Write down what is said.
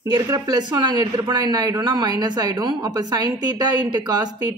இங்கே இருக்கிற plus one அங்கே எடுத்துகிட்டு போனால் என்ன ஆகிடும்னா மைனஸ் ஆகிடும். அப்போ sine theta into cos theta.